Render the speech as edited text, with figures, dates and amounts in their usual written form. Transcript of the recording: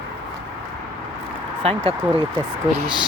Санька курити скоріш.